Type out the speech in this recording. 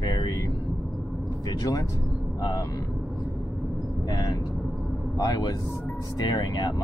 Very vigilant, and I was staring at